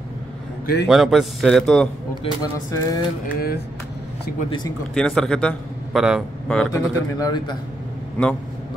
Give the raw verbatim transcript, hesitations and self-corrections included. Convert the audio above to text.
Ok. Bueno, pues sería todo. Ok, van a ser eh, cincuenta y cinco. ¿Tienes tarjeta para pagar con No tengo tarjeta? Terminal ahorita. No.